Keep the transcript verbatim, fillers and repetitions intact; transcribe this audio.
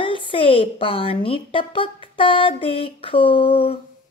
से पानी टपकता देखो।